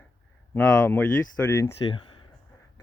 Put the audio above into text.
На моїй сторінці.